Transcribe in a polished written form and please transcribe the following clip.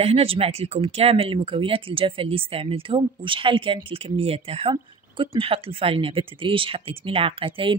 هنا جمعت لكم كامل المكونات الجافه اللي استعملتهم وشحال كانت الكمية تاعهم. كنت نحط الفارينه بالتدريج، حطيت ملعقتين.